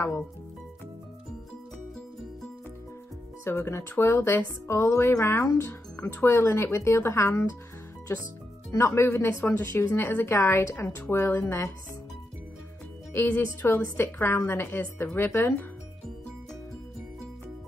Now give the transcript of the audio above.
So we're going to twirl this all the way around. I'm twirling it with the other hand, just not moving this one, just using it as a guide and twirling this. Easier to twirl the stick round than it is the ribbon.